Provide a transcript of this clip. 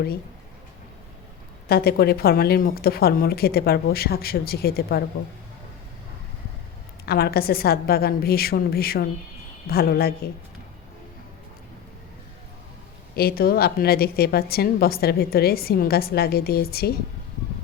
তাতে করে ফরমালিন মুক্ত ফলমূল খেতে পারবো, শাকসবজি খেতে পারবো। আমার কাছে ছাদ বাগান ভীষণ ভীষণ ভালো লাগে। এই তো আপনারা দেখতে পাচ্ছেন বস্তার ভেতরে সিম গাছ লাগিয়ে দিয়েছি।